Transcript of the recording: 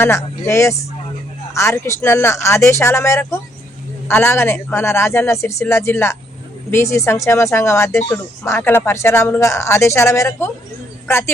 మన JS are కృష్ణన్న ఆదేశాల మేరకు, అలాగనే మన రాజన్న సిరిసిల్ల జిల్లా బీసీ సంక్షేమ సంఘం అధ్యక్షుడు మాకల పరశురాములు ఆదేశాల మేరకు ప్రతి